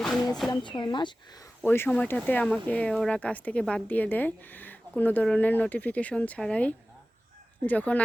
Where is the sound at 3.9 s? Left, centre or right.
Left.